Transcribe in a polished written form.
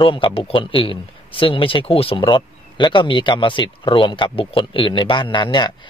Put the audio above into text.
ร่วมกับบุคคลอื่นซึ่งไม่ใช่คู่สมรสและก็มีกรรมสิทธิ์รวมกับบุคคลอื่นในบ้านนั้นเนี่ย